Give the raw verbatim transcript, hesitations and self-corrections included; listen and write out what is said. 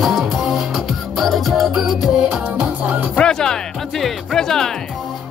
떨어져도 돼. I'm anti. Fragile, anti-fragile.